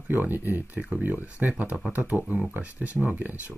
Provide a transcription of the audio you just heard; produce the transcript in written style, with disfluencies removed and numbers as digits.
くように手首をですね、パタパタと動かしてしまう現象。